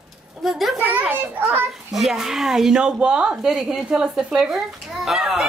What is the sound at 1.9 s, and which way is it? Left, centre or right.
Speech, centre.